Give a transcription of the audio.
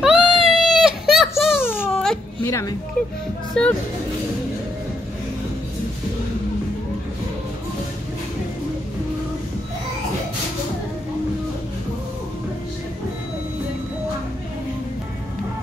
Mírame.